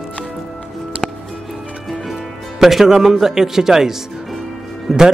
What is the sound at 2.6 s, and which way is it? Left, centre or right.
Speech, centre.